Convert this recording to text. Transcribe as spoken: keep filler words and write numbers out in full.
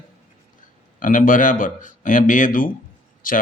અને બરાબર અહીંયા બે દુ.